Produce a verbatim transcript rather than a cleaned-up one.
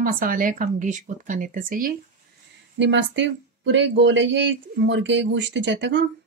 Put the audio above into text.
मसाले कम गीश कुत करने तो सही। निमस्ते पूरे गोले ये मुर्गे गोश्त जतगा।